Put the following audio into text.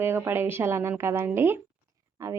ఉపయోగపడే విషయాలు అన్నాను కదండి, అవి.